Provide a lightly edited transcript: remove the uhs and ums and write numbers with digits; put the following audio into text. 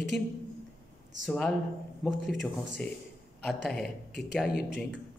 लेकिन सवाल मुख्तलिफ़ जगहों से आता है कि क्या ये ड्रिंक।